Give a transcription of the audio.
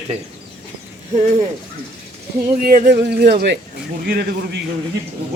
মুরগি এতে বিক্রি হবে। মুরগির রেটে গরু বিক্রি করবে কি?